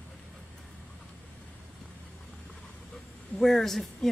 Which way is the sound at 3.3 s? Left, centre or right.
Centre.